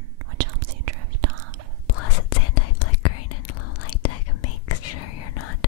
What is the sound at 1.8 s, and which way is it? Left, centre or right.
Whispering, left.